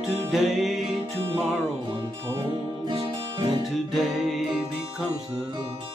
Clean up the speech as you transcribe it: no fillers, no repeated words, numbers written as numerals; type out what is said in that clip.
Today, tomorrow unfolds, then today becomes the